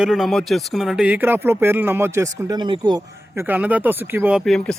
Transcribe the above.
పేర్లు నమోదు చేసుకున్నారంటే ఈ క్రాప్లో పేర్లు నమోదు చేసుకుంటేనే మీకు ఈ యొక్క అన్నదాత సుఖీభవ పిఎంకి.